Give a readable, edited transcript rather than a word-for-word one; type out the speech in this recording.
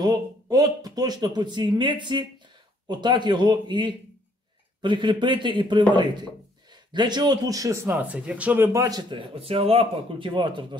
От точно по цій метці, отак його і прикріпити і приварити. Для чого тут 16? Якщо ви бачите, оця лапа культиваторна.